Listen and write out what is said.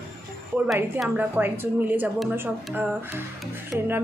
ওর বাড়িতে আমরা কয়েকজন মিলে যাব, আমরা সব ফ্রেন্ডরা।